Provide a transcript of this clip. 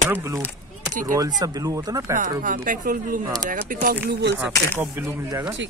Blue, royal सा blue होता है ना, petrol blue, petrol blue मिल जाएगा, पिकॉक ब्लू बोल सकते हैं, पिकॉक ब्लू मिल जाएगा।